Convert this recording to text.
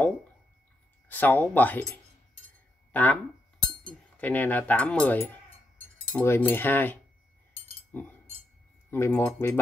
6, 7, 8, cái này là 8, 10, 10, 12, 11, 13.